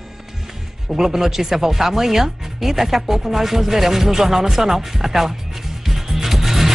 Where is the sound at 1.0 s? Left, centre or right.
Centre.